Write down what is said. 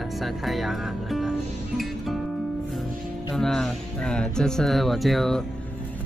晒太阳啊，那个。那么这次我就。